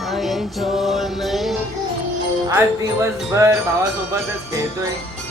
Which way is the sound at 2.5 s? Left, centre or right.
Centre.